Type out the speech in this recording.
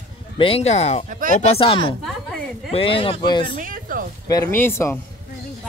Venga, o pasamos. Bueno, pues. Permiso.